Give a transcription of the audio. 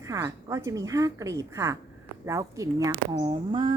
ค่ะ ก็จะมี 5 กลีบค่ะ แล้วกลิ่นเนี่ยหอมมา